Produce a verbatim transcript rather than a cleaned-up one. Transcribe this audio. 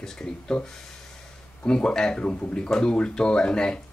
Scritto. Comunque è per un pubblico adulto, è un